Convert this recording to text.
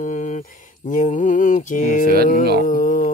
Những chiều Sữa ngọt.